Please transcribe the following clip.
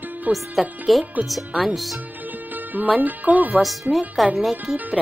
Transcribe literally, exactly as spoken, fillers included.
पुस्तक के कुछ अंश। मन को वश में करने की।